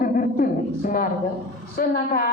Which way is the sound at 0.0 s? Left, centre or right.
Left.